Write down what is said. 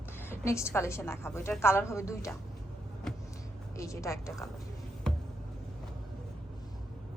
Next collection দেখাবো। এটার colour হবে দুইটা। এই যে এটা একটা কালার।